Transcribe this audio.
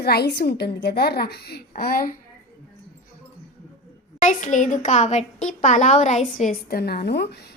Rice ఉంటుంది కదా, rice లేదు కాబట్టి పలావ్ రైస్ వేస్తున్నాను.